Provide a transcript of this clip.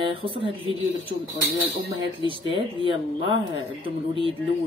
خصوصا هذا الفيديو درتو الأمهات اللي جداد اللي يلاه عندهم الوليد الأول.